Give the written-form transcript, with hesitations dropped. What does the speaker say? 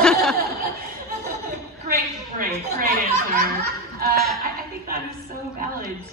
Great, great, great answer. I think that is so valid.